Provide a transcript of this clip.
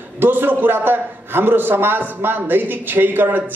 दोस्रो कुरा त हाम्रो समाजमा नैतिक क्षयीकरण।